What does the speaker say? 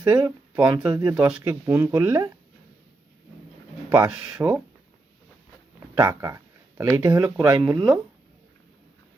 50 দিয়ে 10কে গুণ করলে 500 টাকা। তাহলে এটা হলো ক্রয় মূল্য।